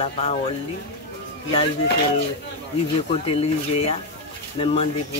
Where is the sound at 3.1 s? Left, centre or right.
Left.